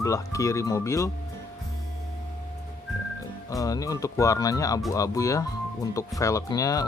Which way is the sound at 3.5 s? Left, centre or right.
Centre.